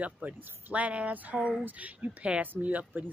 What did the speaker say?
Up for these flat ass hoes. You pass me up for these.